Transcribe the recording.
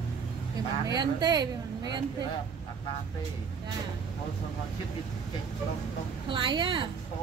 វាមិនមែនទេវាមិនមែនទេ អត់បានទេ ចា បើសិនមកជាតិវាចេញដុំដុំ ថ្លៃហ៎។